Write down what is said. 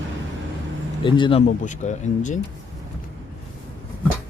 엔진 한번 보실까요? 엔진.